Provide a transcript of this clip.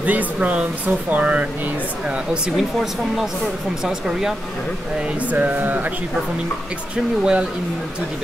This round so far is OC Windforce from South Korea. Is actually performing extremely well in 2D.